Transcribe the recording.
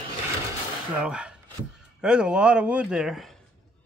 So there's a lot of wood there.